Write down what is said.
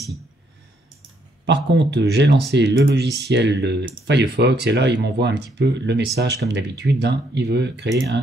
Par contre, j'ai lancé le logiciel Firefox et là, il m'envoie un petit peu le message comme d'habitude, hein. Il veut créer un